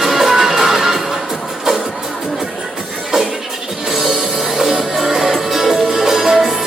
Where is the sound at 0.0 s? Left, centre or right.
Centre.